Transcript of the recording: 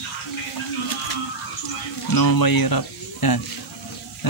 No, mahirap. Yan.